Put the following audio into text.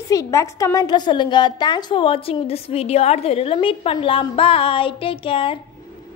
Feedbacks கமெண்ட்டில் சொல்லுங்கள். Thanks for வாட்சிங் this video. அடுத்த வீடியோவில் மீட் பண்ணலாம். Bye, take care.